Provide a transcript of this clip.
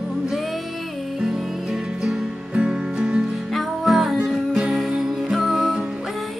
Me. I wanna run away.